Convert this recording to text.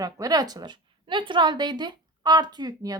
Açılır. Nötraldeydi. Artı yüklü ya.